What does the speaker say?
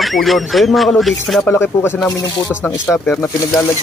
Po yun. So yun mga kalodix, pinapalaki po kasi namin yung butas ng stopper na pinaglalagyan.